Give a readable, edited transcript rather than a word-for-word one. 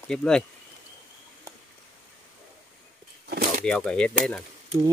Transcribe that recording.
เก็บเลย ดอกเดียวก็เห็ดได้นั่น